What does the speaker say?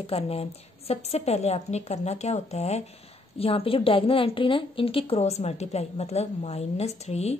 करना है। सबसे पहले आपने करना क्या होता है, यहाँ पे जो डायगोनल एंट्री ना, इनकी क्रॉस मल्टीप्लाई, मतलब -3।